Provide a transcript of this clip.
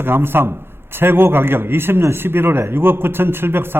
감삼 최고 가격 20년 11월에 6억 9,703.